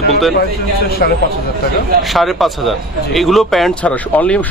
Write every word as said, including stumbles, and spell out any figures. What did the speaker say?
বলতেন। প্রাইস হচ্ছে সাড়ে পাঁচ হাজার টাকা। সাড়ে পাঁচ হাজার। এগুলো প্যান্ট ছাড়া অনলি।